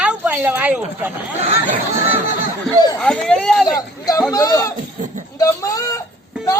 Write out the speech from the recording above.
பாயில வாய விட்டானே. அது கிடையாது. இந்த அம்மா.